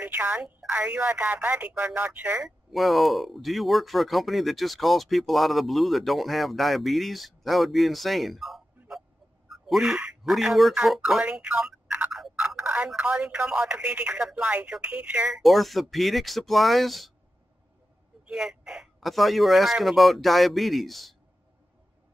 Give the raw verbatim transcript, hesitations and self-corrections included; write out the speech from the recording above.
Chance? Are you a diabetic or not, sir? Well, do you work for a company that just calls people out of the blue that don't have diabetes? That would be insane. Who do you who do you work for? I'm calling from I'm calling from Orthopedic Supplies, okay, sir? Orthopedic Supplies? Yes. I thought you were asking about diabetes.